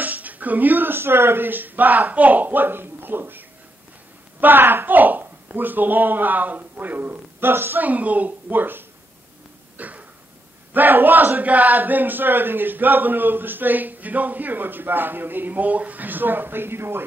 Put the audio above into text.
Commuter service by far, wasn't even close, by far was the Long Island Railroad, the single worst. There was a guy then serving as governor of the state. You don't hear much about him anymore. He sort of faded away.